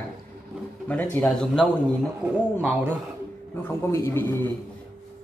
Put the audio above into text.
Mà nó chỉ là dùng lâu thì nhìn nó cũ màu thôi, nó không có bị.